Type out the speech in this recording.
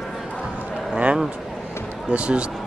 And this is